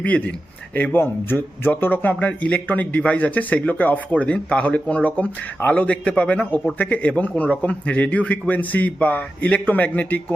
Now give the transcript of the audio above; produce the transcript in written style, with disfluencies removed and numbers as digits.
নিভিয়ে দিন এবং যত রকম আপনার ইলেকট্রনিক ডিভাইস আছে সেগুলোকে অফ করে দিন, তাহলে কোনো রকম আলো দেখতে পাবে না ওপর থেকে এবং কোনো রকম রেডিও ফ্রিকোয়েন্সি বা ইলেকট্রোম্যাগনেটিক।